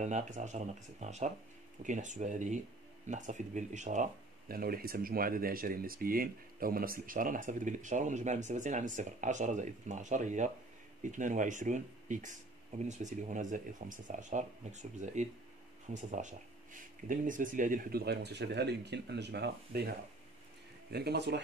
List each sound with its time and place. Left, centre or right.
0.0 s speech: right
20.9 s speech: right